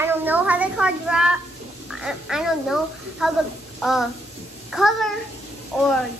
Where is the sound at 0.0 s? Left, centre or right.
Centre.